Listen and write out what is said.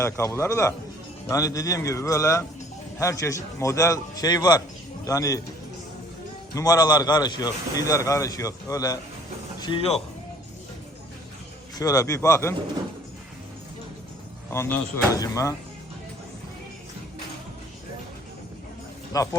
Ayakkabıları da yani dediğim gibi böyle her çeşit model şey var. Yani numaralar karışıyor, şeyler karışıyor. Öyle şey yok. Şöyle bir bakın. Ondan sonracıma.